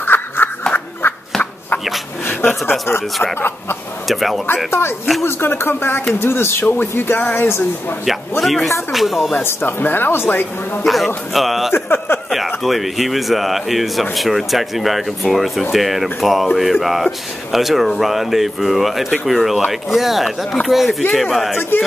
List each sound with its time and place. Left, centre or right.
0.0 s a sound: left
2.2 s speech: left
4.1 s a man's voice: centre
4.6 s speech: left
8.0 s a man's voice: centre
9.4 s speech: left
10.8 s a man's voice: centre
11.7 s a sound: left
12.4 s a man's voice: centre
21.5 s speech: left